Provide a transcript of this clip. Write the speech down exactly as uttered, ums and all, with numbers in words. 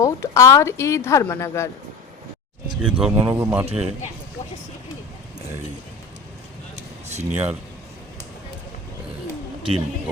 আর ই ধর্মনগর। আজকে ধর্মনগর মাঠে এই সিনিয়র টিম।